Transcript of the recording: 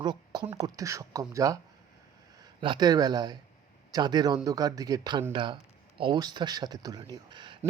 সংরক্ষণ করতে সক্ষম, যা রাতের বেলায় চাঁদের অন্ধকার দিকে ঠান্ডা অবস্থার সাথে তুলনীয়।